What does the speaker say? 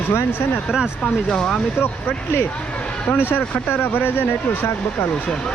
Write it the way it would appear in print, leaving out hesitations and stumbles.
Join છે ને ત્રાસ પામી જાઓ. આ મિત્રો કેટલી 3-4 ખટારા ભરે છે ને એટલું શાક બકાલું છે.